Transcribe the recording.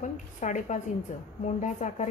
आपण 5.5 इंच मोंढाचा आकार.